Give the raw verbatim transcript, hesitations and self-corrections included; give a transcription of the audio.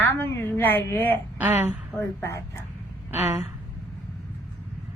ராமன் இருந்தாரு. ஆ. போய் பார்த்தோம். ஆ.